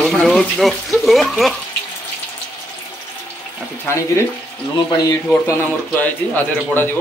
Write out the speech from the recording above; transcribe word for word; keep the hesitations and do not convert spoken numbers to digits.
ଆକୁ ଛାଣିକିରି ଲୁଣ ପାଣି ଏଇଠି ବର୍ତ୍ତମାନ ଆମର ଥୁଆ ହେଇଛି, ଆ ଦେହରେ ପଡ଼ାଯିବ।